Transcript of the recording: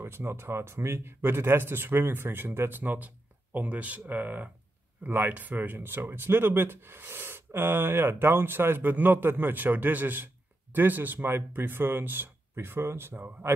It's not hard for me, but it has the swimming function. That's not on this light version. So it's a little bit yeah, downsized, but not that much. So this is my preference now. I